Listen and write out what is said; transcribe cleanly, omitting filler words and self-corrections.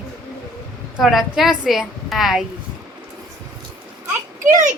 થોડાક થયા છે. હા, ઈ.